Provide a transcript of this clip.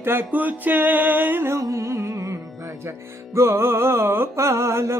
కుచేలం Bhaja Gopalam.